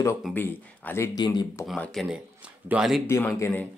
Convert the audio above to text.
Dɔ tun bɛ yen, ale den de man kɛnɛ. Donc ale den man kɛnɛ.